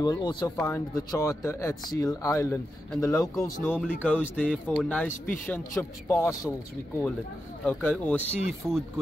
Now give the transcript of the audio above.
You will also find the charter at Seal Island, and the locals normally goes there for nice fish and chips parcels, we call it, okay, or seafood.